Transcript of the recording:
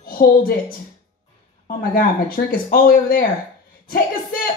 Hold it. Oh my God, my drink is all the way over there. Take a sip.